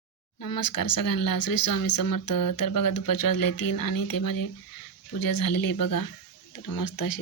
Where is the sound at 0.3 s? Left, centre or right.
Left.